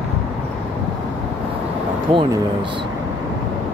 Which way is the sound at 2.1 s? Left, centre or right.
Right.